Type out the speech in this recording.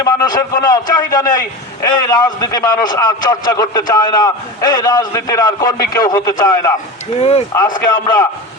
মানুষের কোনো চাহিদা নেই। এই রাজনীতি মানুষ আর চর্চা করতে চায় না, এই রাজনীতির আর কর্মী কেউ হতে চায় না। আজকে আমরা